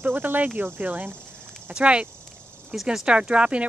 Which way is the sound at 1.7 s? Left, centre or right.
Right.